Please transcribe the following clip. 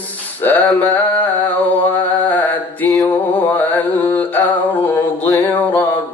السماوات والأرض.